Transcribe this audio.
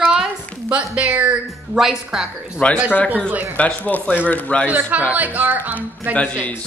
Straws, but they're rice crackers. Rice crackers, vegetable flavored rice crackers. So they're kind of like our veggie sticks.